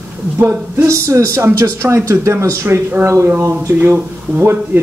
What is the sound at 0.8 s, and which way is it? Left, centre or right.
Speech, right.